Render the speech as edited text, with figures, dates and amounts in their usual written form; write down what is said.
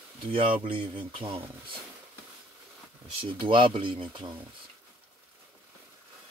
Do y'all believe in clones? Shit, do I believe in clones?